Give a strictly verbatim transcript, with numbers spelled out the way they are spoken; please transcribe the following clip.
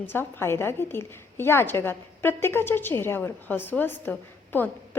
तुमचा फायदा घेतील. या जगात प्रत्येकाच्या चेहऱ्यावर हसू असतं, पण.